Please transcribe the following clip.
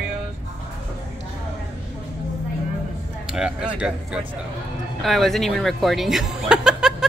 Yeah, it's good, good stuff. Oh, I wasn't even recording.